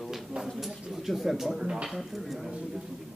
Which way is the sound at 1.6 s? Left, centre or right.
Centre.